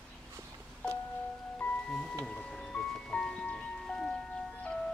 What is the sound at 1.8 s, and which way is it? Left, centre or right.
Music, centre.